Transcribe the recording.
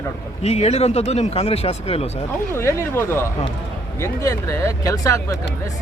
ನೋಡ್ಕೊಳ್ಳಿ. ಈಗ ಹೇಳಿರೋಂಥದ್ದು ನಿಮ್ಮ ಕಾಂಗ್ರೆಸ್ ಶಾಸಕರಲ್ವ ಸರ್? ಹೌದು, ಹೇಳಿರ್ಬೋದು. ಹೆಂಗೆ ಅಂದರೆ ಕೆಲಸ ಆಗ್ಬೇಕಂದ್ರೆ.